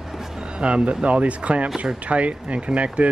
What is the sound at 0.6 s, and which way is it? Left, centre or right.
Speech, right.